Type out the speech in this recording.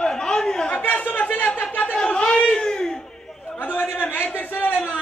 Ma cazzo, ma ce le attaccate così? Ma dove deve mettersele le mani?